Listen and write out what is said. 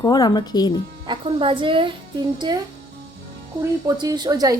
কর, আমরা খেয়ে নিই। এখন বাজে 3:20-25, ওই যাই।